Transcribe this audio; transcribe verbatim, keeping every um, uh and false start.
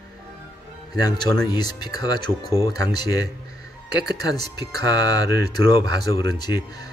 그냥 저는 이 스피커가 좋고 당시에 깨끗한 스피커를 들어봐서 그런지.